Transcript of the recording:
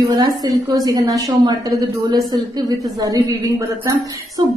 ಇವರ ಸಿಲ್ಕೋಸ್ ಈಗ ನಾ ಶೋ ಮಾಡ್ತಾ ಇರೋದು Dolo silk with zari weaving ಬರುತ್ತೆ. ಸೊ.